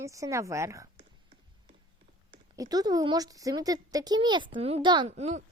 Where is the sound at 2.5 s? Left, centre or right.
Centre.